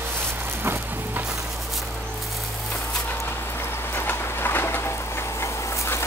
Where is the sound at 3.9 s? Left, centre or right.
Left.